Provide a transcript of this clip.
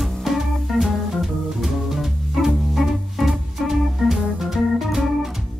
(no speech)